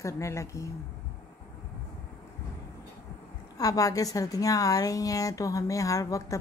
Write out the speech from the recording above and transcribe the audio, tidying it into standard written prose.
करने लगी हूँ। अब आगे सर्दियाँ आ रही हैं तो हमें हर वक्त।